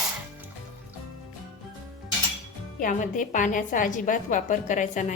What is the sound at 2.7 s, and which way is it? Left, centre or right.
A woman's voice, centre.